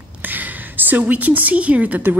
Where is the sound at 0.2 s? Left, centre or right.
Right.